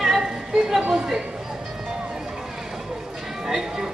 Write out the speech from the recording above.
Happy propose day. Thank you.